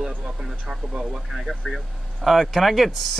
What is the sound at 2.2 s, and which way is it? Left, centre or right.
Speech, centre.